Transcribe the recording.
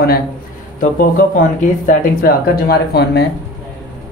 है। तो Poco phone की सेटिंग्स पे आकर जो हमारे फ़ोन में।